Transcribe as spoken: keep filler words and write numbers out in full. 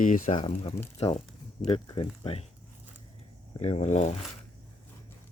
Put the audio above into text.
ตีสามครับมันเช้าดึกเกินไป เรียกว่ารอ